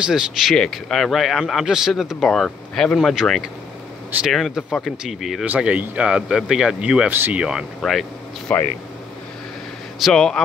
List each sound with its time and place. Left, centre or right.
0.0 s speech: centre
5.4 s speech: centre
7.8 s speech: centre
8.5 s speech: centre
10.1 s speech: centre